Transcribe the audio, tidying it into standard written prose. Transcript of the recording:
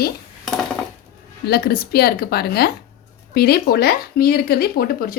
நல்லா கிறிஸ்பியாக இருக்குது பாருங்கள். இப்போ இதே போல் மீதி இருக்கிறதையும் போட்டு பொரிச்சு.